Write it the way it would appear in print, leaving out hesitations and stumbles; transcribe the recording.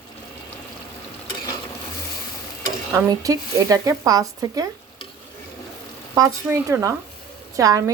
আমি ঠিক এটাকে 5 থেকে 5 মিনিটও না, 4 মিনিট।